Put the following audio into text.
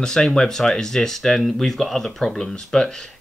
The same website as this, then we've got other problems. But